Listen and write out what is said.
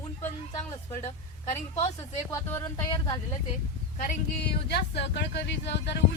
ऊन पण चांगलंच पडलं, कारण की पावसाचं एक वातावरण तयार झालेलंच आहे. कारण की जास्त कडकडीचं जर ऊन.